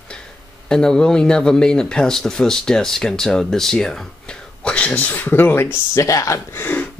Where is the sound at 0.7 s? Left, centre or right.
Centre; by 5.7 s left.